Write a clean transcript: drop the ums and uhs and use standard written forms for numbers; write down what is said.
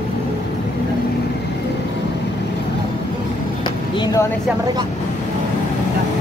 Indonesia merdeka.